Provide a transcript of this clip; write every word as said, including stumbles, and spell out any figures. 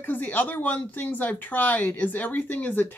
Because the other one things I've tried is everything is